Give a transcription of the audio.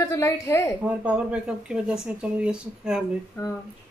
तो लाइट है। हमारे पावर बैकअप की वजह से चलो ये सुख है हमें। हाँ।